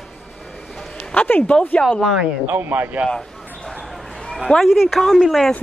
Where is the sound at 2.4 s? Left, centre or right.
Right.